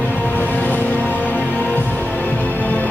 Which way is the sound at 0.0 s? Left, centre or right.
Left.